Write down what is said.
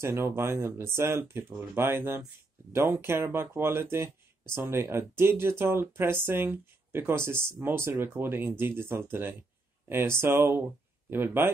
I know vinyl will sell, people will buy them. Don't care about quality. It's only a digital pressing because it's mostly recorded in digital today. So you will buy.